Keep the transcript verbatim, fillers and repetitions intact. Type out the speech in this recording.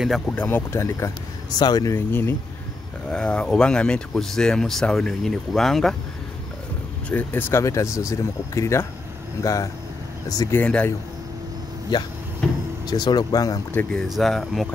Kugenda kuddamu okutandika ssaawa eno yennyini, uh, oba ngambe nti kuzzeemu ssaawa eno yennyini, kubanga uh, excavator zizo ziri mu kukkirira nga zigendayo. Ya, kyesobola okuba nga nkutegeeza mu.